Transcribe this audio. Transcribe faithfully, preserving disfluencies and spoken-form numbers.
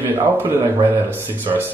I'll put it like right at a six or a